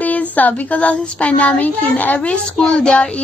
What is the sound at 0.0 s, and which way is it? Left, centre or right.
A child's voice, left.